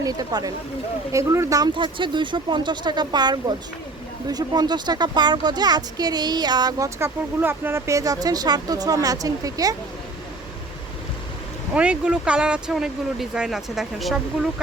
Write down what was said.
নিতে পারেন। এগুলোর দাম থাকছে 250 টাকা পার গজ। 250 টাকা পার গজে আজকের এই গজ কাপড়গুলো আপনারা পেয়ে যাচ্ছেন সার্থ ছোঁয়া ম্যাচিং থেকে। অনেকগুলো কালার আছে, অনেকগুলো ডিজাইন আছে, দেখেন সবগুলো।